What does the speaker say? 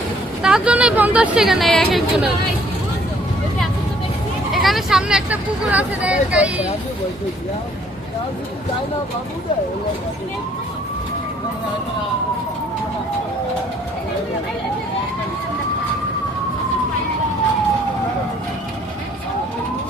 তার জন্যই 50 টাকা নেয় এক একজনের। এখানে সামনে একটা পুকুর আছে, দেখেন গাইস।